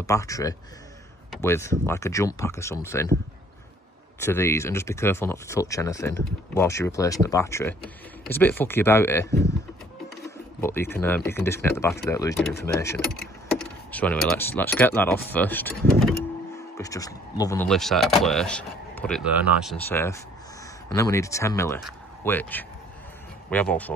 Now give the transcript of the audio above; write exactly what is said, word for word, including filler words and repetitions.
Battery with like a jump pack or something to these, and just be careful not to touch anything whilst you're replacing the battery. It's a bit fucky about it, but you can um, you can disconnect the battery without losing your information. So anyway, let's let's get that off first. It's just loving the lifts out of place. Put it there, nice and safe. And then we need a ten milli, which we have also.